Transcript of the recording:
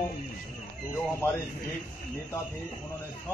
जो हमारे नेता थे उन्होंने।